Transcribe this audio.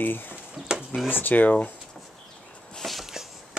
These two.